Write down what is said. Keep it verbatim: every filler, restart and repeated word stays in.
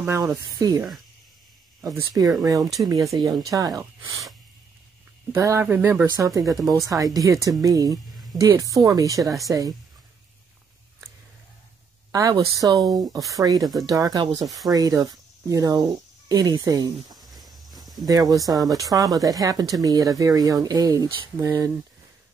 Amount of fear of the spirit realm to me as a young child. But I remember something that the Most High did to me, did for me, should I say. I was so afraid of the dark. I was afraid of, you know, anything. There was um, a trauma that happened to me at a very young age when